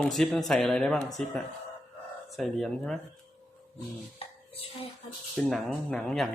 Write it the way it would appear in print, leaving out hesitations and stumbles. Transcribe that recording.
ตรงซิปนั้นใส่อะไรได้บ้างซิปน่ะ ใส่เหรียญใช่ไหม ใช่ครับ เป็นหนังอย่าง